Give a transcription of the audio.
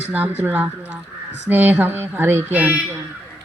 നാമത്തിലുള്ള സ്നേഹം അറിയിക്കുകയാണ്.